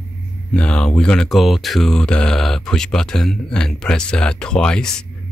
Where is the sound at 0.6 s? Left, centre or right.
Centre.